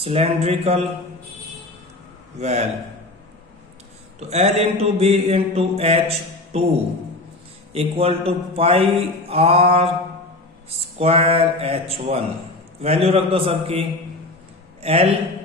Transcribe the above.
Cylindrical well. तो L into B into H2 equal to pi r square H1। Value रख दो सबकी। L।